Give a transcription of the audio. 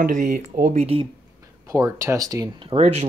On to the OBD port testing. Originally,